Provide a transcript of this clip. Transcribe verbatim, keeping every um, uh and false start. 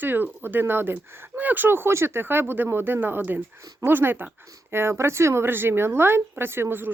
Один на один. Ну, якщо хочете, хай будемо один на один. Можна і так. Е, Працюємо в режимі онлайн, працюємо зручно.